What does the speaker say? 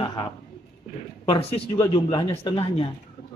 Tahap. Persis juga jumlahnya setengahnya.